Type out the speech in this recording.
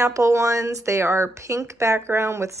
Apple ones. They are pink background with